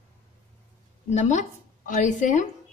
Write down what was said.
नमक और इसे हम